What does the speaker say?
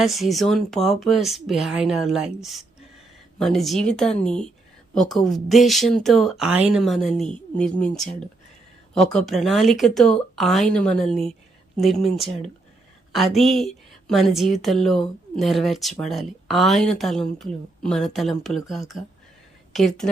His own purpose behind our lives. మన జీవితాన్ని ఒక ఉద్దేశంతో ఆయన మనల్ని నిర్మించాడు. ఒక ప్రణాళికతో ఆయన మనల్ని నిర్మించాడు. అది మన జీవితంలో నెరవేర్చబడాలి. ఆయన తలంపులు మన తలంపులు కాక. కీర్తన.